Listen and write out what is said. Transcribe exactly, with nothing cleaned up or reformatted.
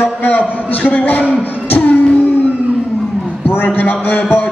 Up now. This could be one, two, broken up there by.